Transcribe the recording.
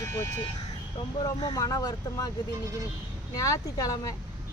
போச்சு. ரொம்ப ரொம்ப மன வருத்தமாக இருக்குது. இன்றைக்கி ஞாயிற்றுக்கிழமை.